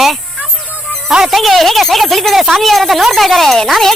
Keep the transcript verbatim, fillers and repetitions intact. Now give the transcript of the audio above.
ಅವರ ತಂಗಿ ಹೇಗೆ ಸೈಕಲ್ ತುಳಿತಿದ್ದಾರೆ ಸ್ವಾಮಿ ಅಂತ ನೋಡ್ತಾ ಇದ್ದಾರೆ. ನಾನು ಹೇಗೆ.